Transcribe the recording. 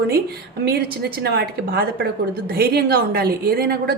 మీరు చిన్న చిన్న వాటికి బాధపడకూడదు, ధైర్యంగా ఉండాలి. ఏదైనా కూడా.